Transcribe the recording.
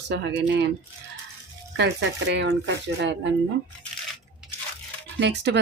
ಹಾಗೆಯೇ ಕಲ್ಸಕ್ಕರೆ, ಒಣಖರ್ಜೂರ ಎಲ್ಲನೂ. ನೆಕ್ಸ್ಟ್.